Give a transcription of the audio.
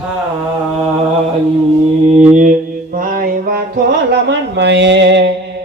หมายว่าทรมานไหม